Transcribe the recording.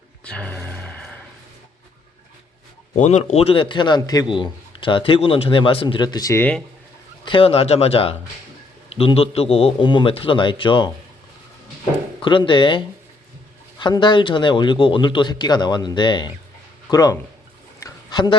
자, 오늘 오전에 태어난 대구. 자, 대구는 전에 말씀드렸듯이 태어나자마자 눈도 뜨고 온몸에 털도 나 있죠. 그런데 한 달 전에 올리고 오늘 또 새끼가 나왔는데, 그럼 한 달